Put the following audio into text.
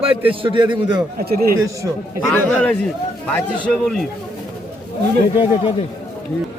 ভাই 2300 টাকা দিব দেও। আচ্ছা, 2300। 3500 বলি।